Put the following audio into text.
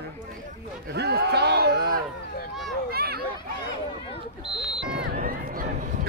If he was tall.